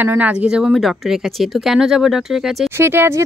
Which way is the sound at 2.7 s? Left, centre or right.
Right.